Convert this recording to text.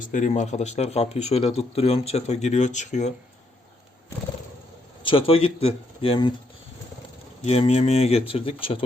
Göstereyim arkadaşlar. Kapıyı şöyle tutturuyorum. Çeto giriyor çıkıyor. Çeto gitti. Yem yemeye getirdik. Çeto.